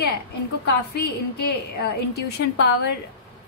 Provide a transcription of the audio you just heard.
है, इनको काफ़ी इनके इंट्यूशन पावर।